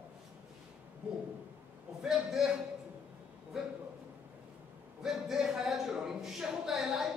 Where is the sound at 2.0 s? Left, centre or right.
Centre.